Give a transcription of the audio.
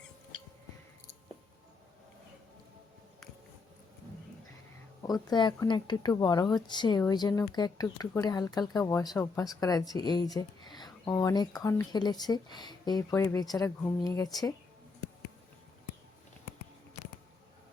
ও তো এখন একটু একটু বড় হচ্ছে, ওই জন্য ওকে একটু একটু করে হালকা হালকা বসা অভ্যাস করাচ্ছি। এই যে ও অনেকক্ষণ খেলেছে, এরপরে বেচারা ঘুমিয়ে গেছে।